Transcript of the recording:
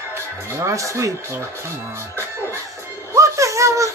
They are sweet, but come on. What the hell was